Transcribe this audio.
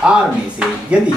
R में से यदि।